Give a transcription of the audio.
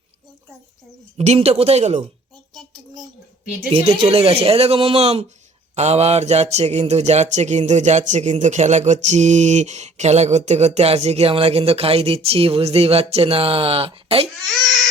ডিমটা কোথায় গেল? পেটে চলে গেছে। এই দেখো মামাম আবার যাচ্ছে কিন্তু, যাচ্ছে কিন্তু, যাচ্ছে কিন্তু। খেলা করছি, খেলা করতে করতে আসি কি আমরা কিন্তু খাই দিচ্ছি, বুঝতেই পারছে না। এই।